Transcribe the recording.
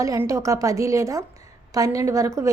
అంటే ఒక 10 లేదా 12 వరకు.